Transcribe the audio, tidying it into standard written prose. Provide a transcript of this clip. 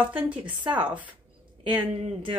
Authentic self. And